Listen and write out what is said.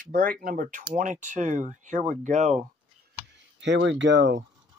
Break number 22. Here we go. Here we go.